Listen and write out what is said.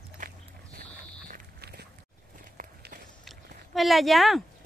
Hola ya.